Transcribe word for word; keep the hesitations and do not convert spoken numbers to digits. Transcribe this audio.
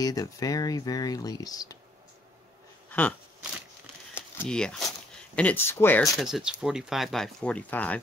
The very, very least. Huh. Yeah. And it's square 'cause it's forty-five by forty-five.